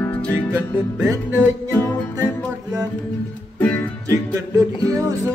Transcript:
Chỉ cần được bên nơi nhau thêm một lần, chỉ cần được yêu.